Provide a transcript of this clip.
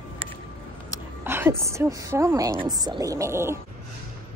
Oh, it's still filming, silly me.